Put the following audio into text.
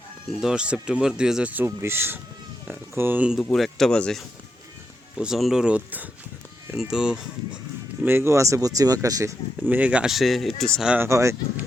10 September 2024, এখন দুপুর 1টা বাজে। প্রচণ্ড রোদ, কিন্তু মেঘও আছে পশ্চিম আকাশে। মেঘ আসে, একটু ছায়া হয়।